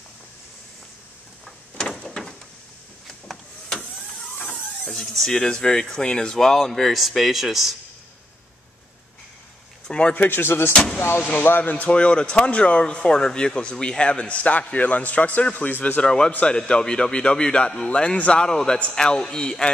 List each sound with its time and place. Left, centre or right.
1.8 s door: centre
4.5 s a sound: centre
5.3 s speech: centre
9.8 s speech: left
10.1 s speech: left
10.7 s speech: left
11.4 s speech: left
16.0 s speech: centre
18.4 s speech: centre